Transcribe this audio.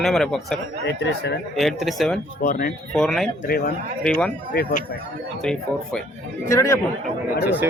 Number ఒకసారి. 837. 837. 49. 49. 31. 31. 345. 345. వచ్చేసి.